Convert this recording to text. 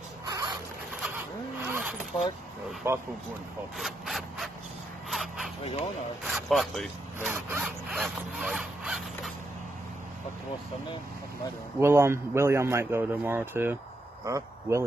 Yeah, to the park. Yeah, it's possible going to Possibly. Are they going or? Possibly. What, tomorrow Sunday? What am I doing? William might go tomorrow too. Huh? William.